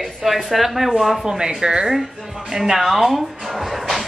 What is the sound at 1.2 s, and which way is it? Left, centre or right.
A woman's voice, right.